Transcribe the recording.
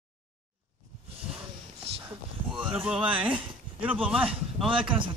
No puedo más, ¿eh? Yo no puedo más. Vamos a descansar.